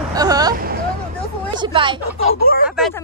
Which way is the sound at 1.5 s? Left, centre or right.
Centre.